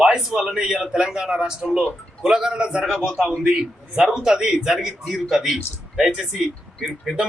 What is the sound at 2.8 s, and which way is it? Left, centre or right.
Speech, centre.